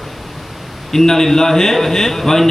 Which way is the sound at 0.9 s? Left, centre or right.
Centre.